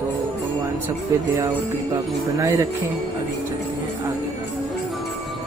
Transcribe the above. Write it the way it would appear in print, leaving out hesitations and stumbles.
तो भगवान सब पे दया और कृपा अपनी बनाए रखें। अभी चलते हैं आगे।